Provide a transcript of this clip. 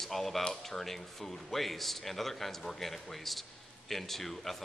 All about turning food waste and other kinds of organic waste into ethanol.